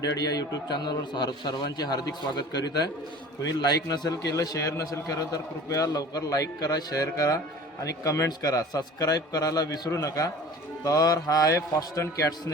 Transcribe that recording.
या यूट्यूब चॅनलवर सर्वांचे हार्दिक स्वागत करीत आहे. तुम्ही लाईक नसेल केलं, शेअर नसेल केलं तर कृपया लवकर लाईक करा, शेअर करा आणि कमेंट्स करा. सबस्क्राईब करायला विसरू नका. तर हा आहे फॉस्टन कॅट्सने.